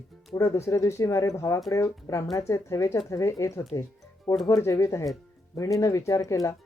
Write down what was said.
पुढं दुसऱ्या दिवशी मारे भावाकडे ब्राह्मणाचे थवेच्या थवे येत होते. पोटभर जेवीत आहेत. बहिणीनं विचार केला.